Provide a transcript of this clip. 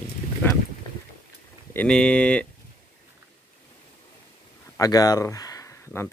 Gitu kan. Ini agar nanti.